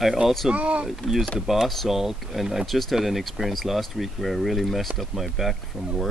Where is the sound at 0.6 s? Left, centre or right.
Right.